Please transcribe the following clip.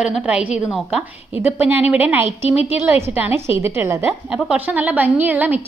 ഒന്ന് ട്രൈ ചെയ്ത് നോക്കാം. ഇതിപ്പോൾ ഞാനിവിടെ നൈറ്റി മെറ്റീരിയൽ വെച്ചിട്ടാണ് ചെയ്തിട്ടുള്ളത്. അപ്പോൾ കുറച്ച് നല്ല ഭംഗിയുള്ള